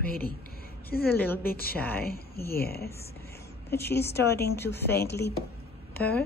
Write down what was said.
Pretty. She's a little bit shy, yes, but she's starting to faintly purr.